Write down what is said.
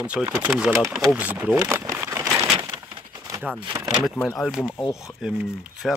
Uns heute zum Salat aufs Brot. Dann, damit mein Album auch im